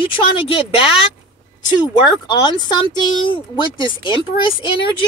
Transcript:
You trying to get back to work on something with this Empress energy?